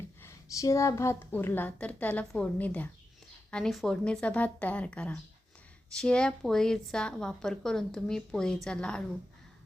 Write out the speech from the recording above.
शिळा भात उरला तर त्याला फोडणी द्या आणि फोडणीचा भात तयार करा. शिळ्या पोळीचा वापर करून तुम्ही पोळीचा लाडू.